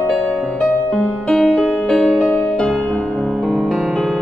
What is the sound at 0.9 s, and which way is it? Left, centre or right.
Music, centre.